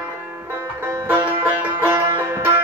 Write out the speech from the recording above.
(no speech)